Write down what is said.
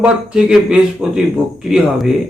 থেকে বৃহস্পতি বক্রি হবে।